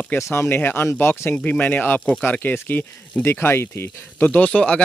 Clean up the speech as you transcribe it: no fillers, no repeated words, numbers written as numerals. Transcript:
आपके सामने है, अनबॉक्सिंग भी मैंने आपको करके इसकी दिखाई थी। तो दोस्तों अगर